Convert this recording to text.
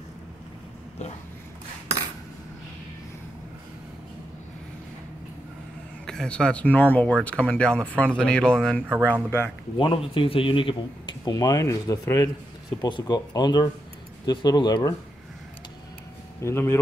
There. Okay, so that's normal where it's coming down the front of the needle and then around the back. One of the things that you need to keep in mind is the thread is supposed to go under this little lever in the middle.